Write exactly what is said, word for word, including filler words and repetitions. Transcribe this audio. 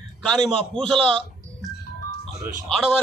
కానీ మా పూసల ఆడవారి.